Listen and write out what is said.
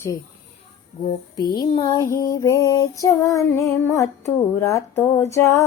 છે. ગોપી મહી વેચવાને મથુરા તો જા.